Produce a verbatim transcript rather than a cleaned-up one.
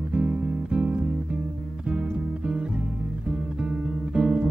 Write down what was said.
(no speech)